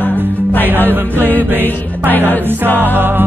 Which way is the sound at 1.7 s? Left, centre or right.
Left.